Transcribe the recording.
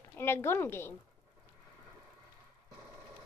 In a gun game.